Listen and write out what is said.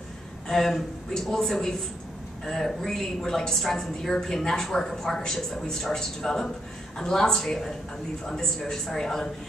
We've really would like to strengthen the European network of partnerships that we've started to develop. And lastly, I'll leave on this note, sorry Alan,